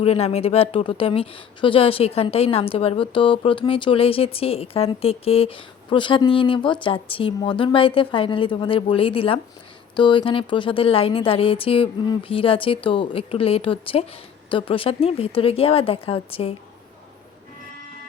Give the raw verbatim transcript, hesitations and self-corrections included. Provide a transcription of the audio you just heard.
দূরে নামিয়ে দেবে, আর টোটোতে আমি সোজা সেইখানটাই নামতে পারবো। তো প্রথমে চলে এসেছি, এখান থেকে প্রসাদ নিয়ে নেব, যাচ্ছি মদন বাড়িতে। ফাইনালি তোমাদের বলেই দিলাম। তো এখানে প্রসাদের লাইনে দাঁড়িয়েছি, ভিড় আছে তো একটু লেট হচ্ছে। তো প্রসাদ নিয়ে ভেতরে গিয়ে আবার দেখা হচ্ছে।